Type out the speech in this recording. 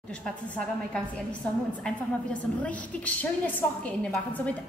Du Spatzel, sag einmal ganz ehrlich, sollen wir uns einfach mal wieder so ein richtig schönes Wochenende machen, so mit